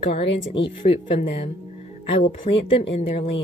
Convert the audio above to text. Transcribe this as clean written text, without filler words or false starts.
Gardens and eat fruit from them. I will plant them in their land.